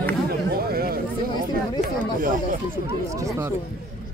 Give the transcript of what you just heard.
Recimo, jaz sem res. Čestitke.